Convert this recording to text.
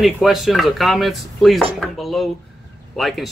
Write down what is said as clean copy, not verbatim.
Any questions or comments, please leave them below. Like and